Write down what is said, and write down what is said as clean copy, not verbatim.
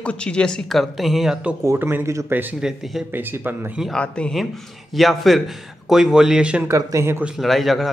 कुछ चीज़ें ऐसी करते हैं, या तो कोर्ट में इनकी जो पेशी रहती है पेशी पर नहीं आते हैं, या फिर कोई वॉल्यूशन करते हैं, कुछ लड़ाई झगड़ा।